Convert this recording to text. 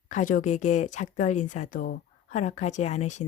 가족에게 작별 인사도 허락하지 않으신.